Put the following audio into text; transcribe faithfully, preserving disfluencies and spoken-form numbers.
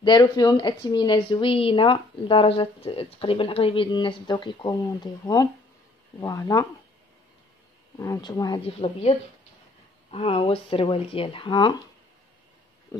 داروا فيهم اثمنه زوينة لدرجة تقريبا أغلبية الناس بداو كيكومونديوهم. Voilà، هانتوما هذه في الأبيض، ها هو السروال ديالها.